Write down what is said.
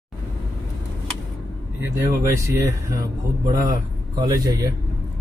ये देखो गाइस, ये बहुत बड़ा कॉलेज है ये।